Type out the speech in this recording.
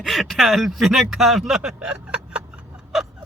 ഡാൽഫിനെ കാണണം.